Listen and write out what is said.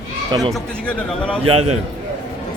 Tamam. Çok teşekkür ederim. Allah razı olsun. Rica ederim.